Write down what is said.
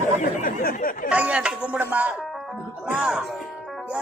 கையெடுத்து கும்பிடுமா. அம்மா.